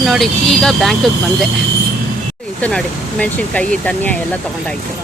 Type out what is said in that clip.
ನೋಡಿ, ಈಗ ಬ್ಯಾಂಕಿಗೆ ಬಂದೆ. ಇಂತು ನೋಡಿ, ಮೆಣಸಿನ್ಕಾಯಿ, ಧನ್ಯ ಎಲ್ಲ ತೊಗೊಂಡಾಯ್ತು.